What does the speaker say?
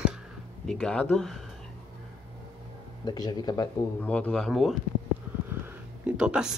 Ligado. Daqui já vi que o módulo armou. Então tá.